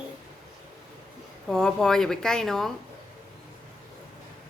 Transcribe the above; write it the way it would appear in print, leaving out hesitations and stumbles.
พอพออย่าไปใกล้น้อง